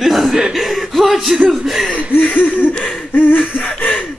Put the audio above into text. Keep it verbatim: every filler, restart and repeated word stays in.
This is it. Watch this.